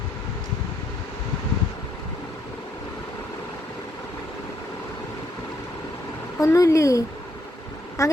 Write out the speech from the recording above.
ഒന്നുമില്ലേ?